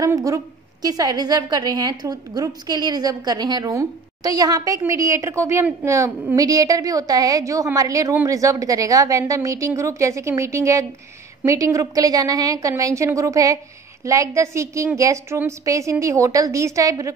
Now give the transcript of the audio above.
हम ग्रुप की side reserve कर रहे हैं, थ्रू ग्रुप्स के लिए रिजर्व कर रहे हैं रूम, तो यहाँ पे एक मीडिएटर को भी हम मीडिएटर भी होता है जो हमारे लिए रूम रिजर्व करेगा। When the meeting group, जैसे कि मीटिंग है, मीटिंग ग्रुप के लिए जाना है, कन्वेंशन ग्रुप है, like the seeking guest room space in the hotel, these type.